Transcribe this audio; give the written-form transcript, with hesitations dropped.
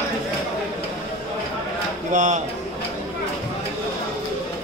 কিবা।